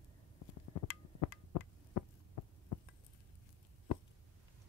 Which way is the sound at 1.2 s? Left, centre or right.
Left.